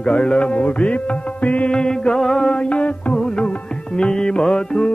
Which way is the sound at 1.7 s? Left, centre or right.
Centre.